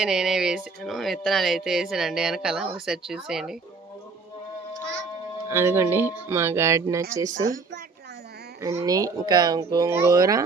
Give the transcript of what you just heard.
నేనే వేసాను. విత్తనాలు అయితే వేసానండి వెనకాల, ఒకసారి చూసేయండి. అదిగోండి మా గార్డెన్ వచ్చేసి అన్నీ ఇంకా గోంగూర.